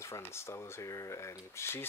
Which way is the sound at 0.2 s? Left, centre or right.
Left.